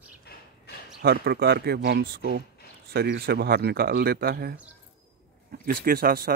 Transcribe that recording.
हर प्रकार के वर्म्स को शरीर से बाहर निकाल देता है। इसके साथ साथ।